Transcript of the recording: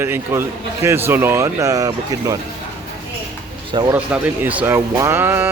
In Quezon, Bukidnon. Sa oras natin is 1.